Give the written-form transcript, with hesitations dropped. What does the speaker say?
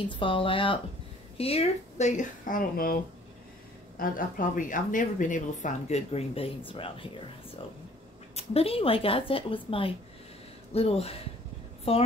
Fall out. Here, I don't know. I've never been able to find good green beans around here. So, but anyway, guys, that was my little farm.